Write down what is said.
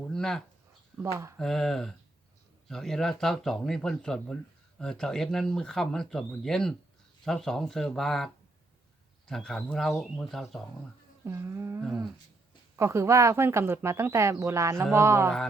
ญนะ บ่ เออ 21 แล้ว 22 นี่เพิ่นสวดมนต์ เออ 21 นั้นมื้อค่ำมันสวดมนต์เย็น 22 เสอบาตร สังขารผู้เฒ่ามื้อ 22 ก็คือว่าเพิ่นกำหนดมาตั้งแต่โบราณแล้วบ่ เออ โบราณ